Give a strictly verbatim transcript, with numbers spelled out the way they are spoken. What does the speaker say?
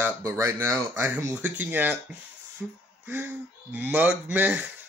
But right now, I am looking at Mugman.